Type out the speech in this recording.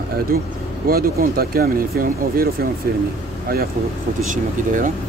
هادو وهادو contact كاملين، فيهم ouvert وفيهم fermé. هيا خوتي ال schéma كي دايرة.